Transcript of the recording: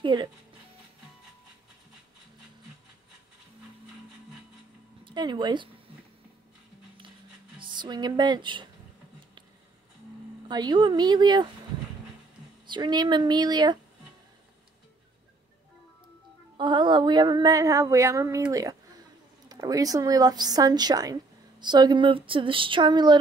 Get it. Anyways, swinging bench. Are you Amelia? Is your name Amelia? Oh, hello, we haven't met, have we? I'm Amelia. I recently left Sunshine, so I can move to this charming little